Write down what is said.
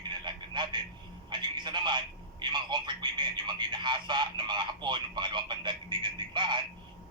Library natin. At yung isa naman, yung mga comfort women, yung mga ginahasa ng mga Hapon ng pangalawang pandaigdigang digmaan.